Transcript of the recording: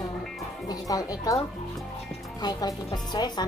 Digital Eco, high quality processor.